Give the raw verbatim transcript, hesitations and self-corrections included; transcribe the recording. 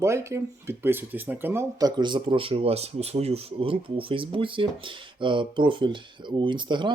Підписуйтесь на канал. Також запрошую вас у свою групу у Фейсбуці, е, профіль у Інстаграмі.